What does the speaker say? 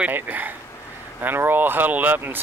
And we're all huddled up and